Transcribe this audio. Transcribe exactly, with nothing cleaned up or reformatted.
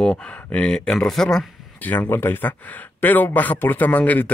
eh, en reserva. Si se dan cuenta, ahí está. Pero baja por esta manguerita.